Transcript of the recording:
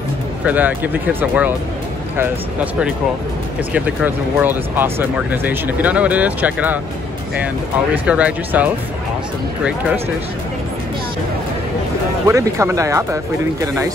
For the Give the Kids the World, because that's pretty cool. Because Give the Kids the World is awesome organization. If you don't know what it is, check it out. And always go ride yourself. Awesome, great coasters. Wouldn't be coming to IAAPA if we didn't get an ice